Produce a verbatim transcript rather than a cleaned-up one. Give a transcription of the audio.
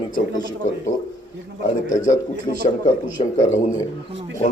चौकशी करतो आणि त्याच्यात कुठली शंका कुशंका राहू नये.